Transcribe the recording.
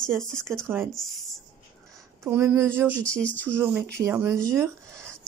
À 16,90. Pour mes mesures, j'utilise toujours mes cuillères mesures.